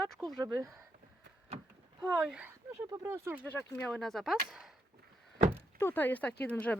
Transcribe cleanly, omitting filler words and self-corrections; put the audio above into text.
Żeby, oj, no żeby po prostu już zwierzaki miały na zapas. Tutaj jest taki jeden, żeby.